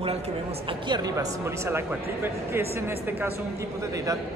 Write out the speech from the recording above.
Mural que vemos aquí arriba simboliza la Coatlicue, que es en este caso un tipo de deidad.